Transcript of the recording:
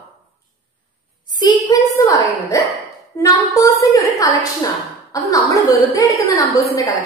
Sequence എന്ന് പറയുന്നത് നമ്പേഴ്സിന്റെ ഒരു കളക്ഷൻ ആണ്. അത് നമ്മൾ വെറുതെ എടുക്കുന്ന നമ്പേഴ്സിന്റെ കളക്ഷൻ.